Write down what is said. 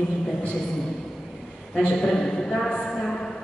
Vidíte tři z nich. Takže první ukázka.